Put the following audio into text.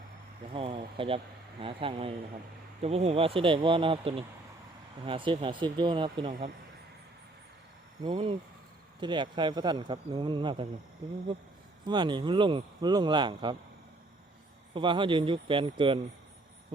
เดี๋ยวเราขยับหาทางใหม่นะครับจะบ่ฮู้ว่าสิได้บ่นะครับตัวนี้50 50อยู่นะครับพี่น้องครับ หนูมัน ที่แรกใครพระท่านครับหนูมันมาจากนี่ปุ๊บปุ๊บปุ๊บมานี่มันลงล่างครับ เพราะว่าเขายืนอยู่แปลนเกิน